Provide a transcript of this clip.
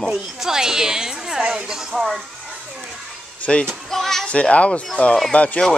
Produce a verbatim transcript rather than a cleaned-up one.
Playing. Get the card. See, see, I was uh, about your.